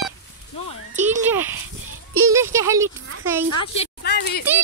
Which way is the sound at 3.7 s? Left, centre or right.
Left.